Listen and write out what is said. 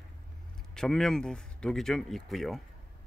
전면부 녹이 좀 있고요.